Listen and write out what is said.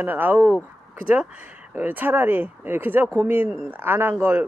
아우, 그죠? 차라리, 그죠? 고민 안 한 걸.